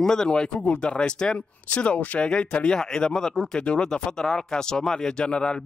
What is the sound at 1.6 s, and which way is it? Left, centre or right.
Speech, left.